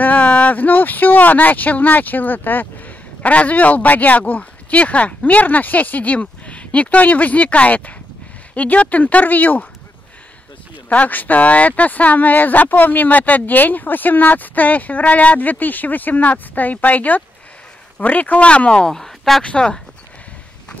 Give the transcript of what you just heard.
Ну все, начал это, развел бодягу. Тихо, мирно все сидим, никто не возникает. Идет интервью. Так что это самое, запомним этот день, 18 февраля 2018, и пойдет в рекламу. Так что.